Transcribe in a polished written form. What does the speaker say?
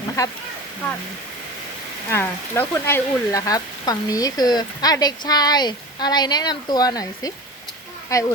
นะครับ แล้วคุณไออุ่นล่ะครับ ฝั่งนี้คือเด็กชายอะไรแนะนำตัวหน่อยสิ ไออุ่น.